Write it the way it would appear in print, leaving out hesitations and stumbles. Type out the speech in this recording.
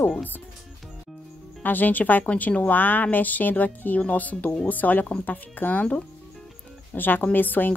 A gente vai continuar mexendo aqui o nosso doce, olha como tá ficando. Já começou a